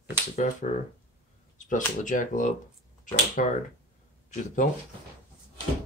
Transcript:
It's the Grepher, special the Jackalope, draw a card, drew the pill.